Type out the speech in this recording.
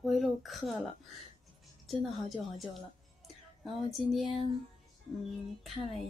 我又录课了，真的好久好久了。然后今天，看了一。